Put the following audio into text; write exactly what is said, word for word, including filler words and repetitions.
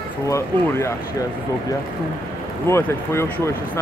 Szóval óriási ez az objektum. Volt egy folyosó, és ezt